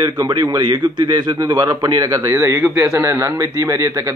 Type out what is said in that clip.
இருக்கும்படி உங்களை எகிப்து தேசத்திலிருந்து வர பண்ணின கர்த்தர். இதை எகிப்து தேசம் நன்மை தீமை அறியத்தக்க.